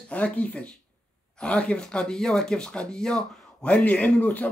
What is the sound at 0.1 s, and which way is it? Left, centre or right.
Speech, left.